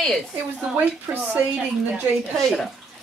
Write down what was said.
It was the week preceding the GP.